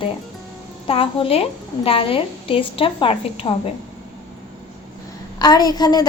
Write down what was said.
তাহলে ডালের টেস্টটা পারফেক্ট হবে। আর এখানে।